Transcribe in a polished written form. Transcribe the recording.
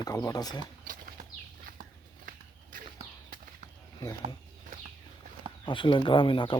Culvert আছে। দেখেন আসলে গ্রামীণ।